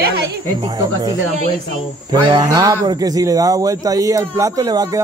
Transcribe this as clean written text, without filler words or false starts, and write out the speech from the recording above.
En TikTok así le dan vuelta, vos. Pero ajá, porque si le da vuelta ahí al plato le va a quedar.